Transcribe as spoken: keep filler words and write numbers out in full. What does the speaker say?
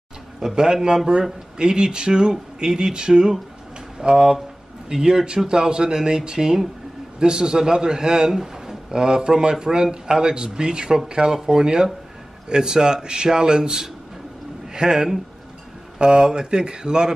A band number eighty-two eighty-two, uh, the year two thousand eighteen. This is another hen uh, from my friend Alex Beach from California. It's a Shallen's hen. Uh, I think a lot of